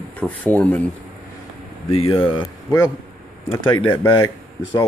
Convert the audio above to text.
Performing the, well, I take that back. It's all